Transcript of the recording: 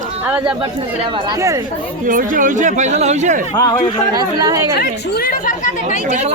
আবার যা বাটন করে আবার। কি হয়েছে? হয়েছে, ফয়সালা হয়েছে? ফয়সালা হয়ে গেছে।